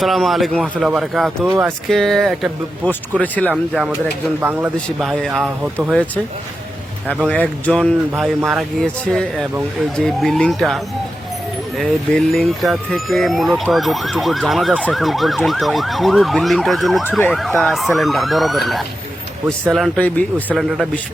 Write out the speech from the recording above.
আসসালামু আলাইকুম রহমতুল্লাহ বারাকাতু। আজকে একটা পোস্ট করেছিলাম যে আমাদের একজন বাংলাদেশি ভাই আহত হয়েছে এবং একজন ভাই মারা গিয়েছে। এবং এই যে বিল্ডিংটা, এই বিল্ডিংটা থেকে মূলত যতটুকু জানা যাচ্ছে এখন পর্যন্ত, এই পুরো বিল্ডিংটার জন্য ছিল একটা সিলিন্ডার বড় ধরনের। ওই সিলিন্ডারটা।